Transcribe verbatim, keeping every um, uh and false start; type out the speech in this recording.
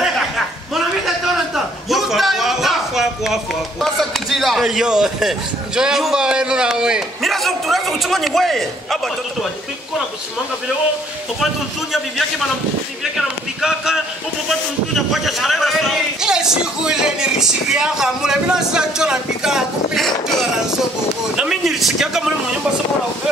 Mon ami de Toronto. Yuta yuta. Wafu wafu wafu. Sasa kijila. Yo. Njoo yamba wenu na we. Mirazo tunazo kuchunga ni wewe. Aba watoto walipiko na kusimanga vile oh papa tuntunya bibi yake bana bibi yake anampikaka, oh papa tuntunya kwa shara na sauti. Ile siku ile nilishikiaka mule mimi sasa njoo napika kumbe ndio ranzo bobo. Na mimi nilisikiaka mule mnyumba soko na.